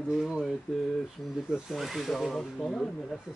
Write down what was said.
Goéland sont déplacés un peu vers le milieu.